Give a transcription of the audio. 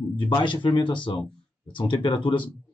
De baixa fermentação. São temperaturas.